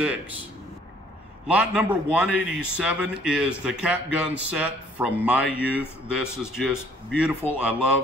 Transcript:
Lot number 187 is the cap gun set from my youth. This is just beautiful. I love